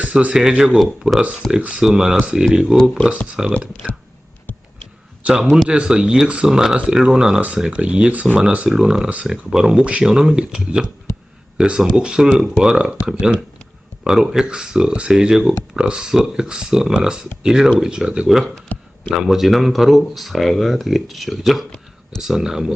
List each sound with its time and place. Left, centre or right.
0.2 s speech: centre
1.5 s speech: centre
5.2 s speech: right
8.7 s speech: centre
18.7 s speech: left
19.1 s speech: centre